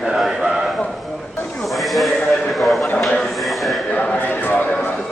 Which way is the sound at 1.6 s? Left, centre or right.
Centre.